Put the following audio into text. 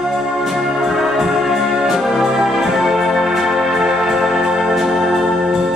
(no speech)